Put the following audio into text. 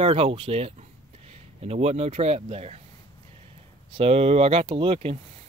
Dirt hole set, and there wasn't no trap there. So I got to looking.